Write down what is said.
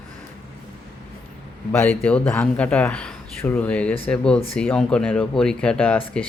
বাড়িতেও ধান কাটা শুরু হয়ে গেছে। বলছি অঙ্কনেরও পরীক্ষাটা আজকে।